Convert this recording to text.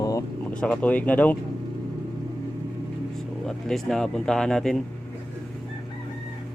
Oo, mag-isa ka tuig na daw. So at least napuntahan natin.